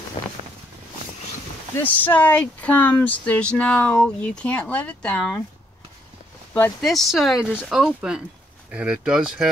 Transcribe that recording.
This side comes, there's no, you can't let it down, but this side is open. And it does have